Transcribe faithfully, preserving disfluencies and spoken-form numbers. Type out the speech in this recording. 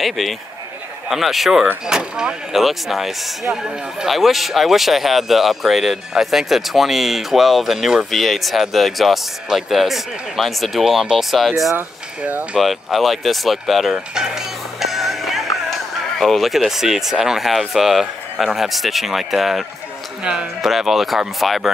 Maybe. I'm not sure. It looks nice. I wish I wish I had the upgraded. I think the twenty twelve and newer V eights had the exhaust like this. Mine's the dual on both sides. Yeah, yeah. But I like this look better. Oh, look at the seats. I don't have uh, I don't have stitching like that. No. But I have all the carbon fiber.